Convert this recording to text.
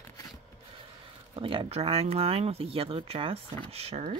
Well, they got a drying line with a yellow dress and a shirt.